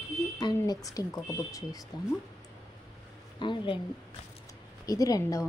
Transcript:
And next ఇంకొక book చూపిస్తాను. And ఇది రెండవ.